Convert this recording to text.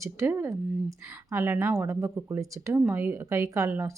குளிச்சுட்டு, இல்லைன்னா உடம்புக்கு குளிச்சுட்டு கை கால்லாம்.